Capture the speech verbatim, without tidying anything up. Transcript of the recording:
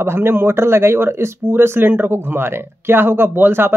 अब हमने मोटर लगाई और इस पूरे सिलेंडर को घुमा रहे हैं, क्या होगा, बॉल्स आपस।